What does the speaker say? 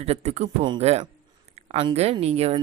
இடத்துக்கு போங்க. அங்கே நீங்கள்.